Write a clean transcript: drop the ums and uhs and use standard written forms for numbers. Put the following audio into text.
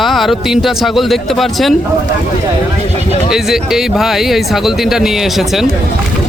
আরো তিনটা ছাগল দেখতে পারছেন। এই যে এই ভাই এই ছাগল তিনটা নিয়ে এসেছেন।